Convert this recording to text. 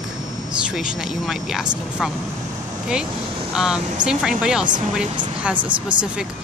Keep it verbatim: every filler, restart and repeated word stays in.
situation that you might be asking from. Okay? Um, same for anybody else. If anybody has a specific